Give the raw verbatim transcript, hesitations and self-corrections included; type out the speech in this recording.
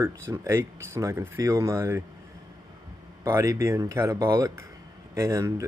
Hurts and aches, and I can feel my body being catabolic, and